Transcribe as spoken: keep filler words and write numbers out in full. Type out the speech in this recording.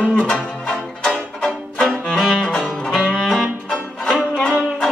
(no speech)